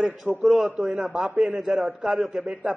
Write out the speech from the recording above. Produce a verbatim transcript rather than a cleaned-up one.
એક છોકરો હતો, એના બાપે એને જયારે અટકાવ્યો કે બેટા.